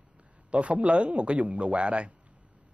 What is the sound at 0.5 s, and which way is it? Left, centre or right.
A man's voice, right.